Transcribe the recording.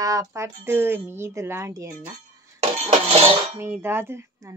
ಪರ್ದು ಮೀದು ಲಾಂಡಿಯನ್ನ ಮೀದಾದ. ನಾನು.